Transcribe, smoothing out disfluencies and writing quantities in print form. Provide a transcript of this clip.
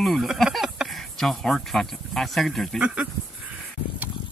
了，叫号穿着，还下个点儿。